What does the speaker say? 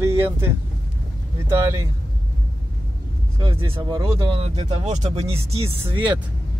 Клиенты, Виталий. Все здесь оборудовано для того, чтобы нести свет.